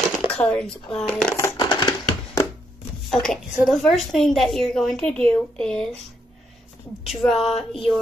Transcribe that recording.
coloring supplies. Okay, so the first thing that you're going to do is draw your